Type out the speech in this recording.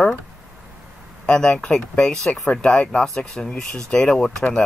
And then click basic for diagnostics and usage data. We'll turn that